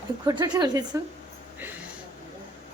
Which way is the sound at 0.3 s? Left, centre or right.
Centre.